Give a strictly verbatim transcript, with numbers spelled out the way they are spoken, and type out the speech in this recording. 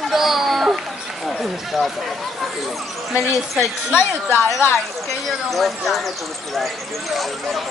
Melissa, vai a aiutare, vai, che io devo mangiare.